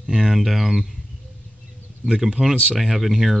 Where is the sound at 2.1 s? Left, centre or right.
Centre.